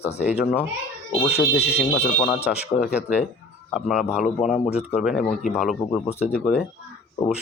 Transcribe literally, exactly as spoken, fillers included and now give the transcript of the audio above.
আছে। এই জন্য অবশ্যই দেশি শিং মাছের পোনা চাষ করার ক্ষেত্রে আপনারা ভালো পোনা মজুত করবেন এবং কি ভালো পুকুর প্রস্তুতি করে অবশ্যই।